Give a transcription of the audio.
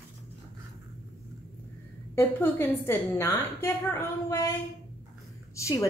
If Pookins did not get her own way, she would